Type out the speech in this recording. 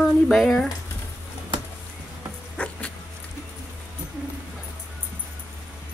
Bear.